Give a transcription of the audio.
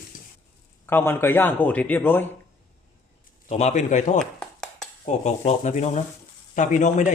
ข้าวมันไก่ย่างก็เสร็จเรียบร้อย ต่อมาเป็นไก่ทอด ก็กรอบๆนะพี่น้องนะ ถ้าพี่น้องไม่ได้